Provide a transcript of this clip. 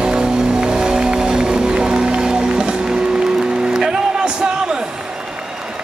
En allemaal samen.